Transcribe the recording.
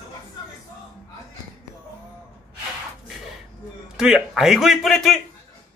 뚜이, 아이고 이쁘네 뚜이.